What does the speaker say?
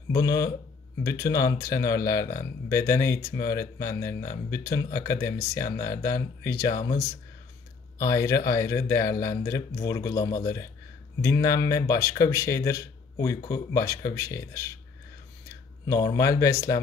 Bunu bütün antrenörlerden, beden eğitimi öğretmenlerinden, bütün akademisyenlerden ricamız ayrı ayrı değerlendirip vurgulamaları. Dinlenme başka bir şeydir, uyku başka bir şeydir. Normal beslenme.